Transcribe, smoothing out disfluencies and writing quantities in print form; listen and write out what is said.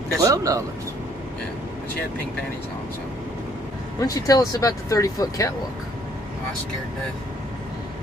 $12. Yeah, but she had pink panties on, so. Why don't you tell us about the 30-foot catwalk? I was scared to death.